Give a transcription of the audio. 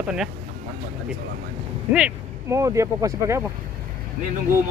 Ya. Aman buatan soal aman. Ini mau dievakuasi pakai apa? Ini nunggu.